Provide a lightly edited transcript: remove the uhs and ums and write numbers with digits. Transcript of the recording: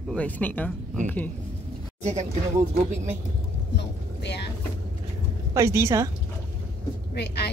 Look like snake, ah. Okay. Can go big meh? No, yeah. What is this, ah? Red eye.